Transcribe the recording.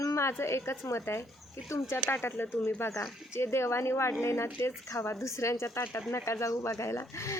माझं एकच मत आहे की तुमच्या ताटातलं तुम्ही बघा, जे देवाने वाढले ना तेच खावा, दुसऱ्यांच्या ताटात नका जाऊ बघायला.